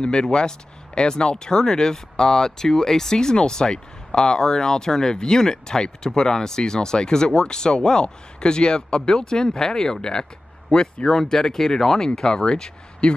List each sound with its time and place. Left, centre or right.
0.0 s speech: left